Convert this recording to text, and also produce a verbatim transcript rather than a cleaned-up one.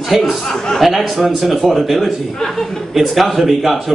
Taste and excellence in affordability. It's got to be got to.